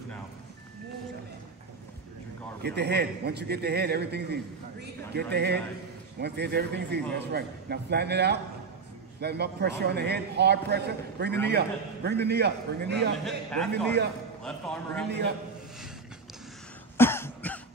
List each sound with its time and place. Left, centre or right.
2.6 s a man's voice: right
13.2 s a man's voice: centre
15.0 s a man's voice: right
16.9 s cough: centre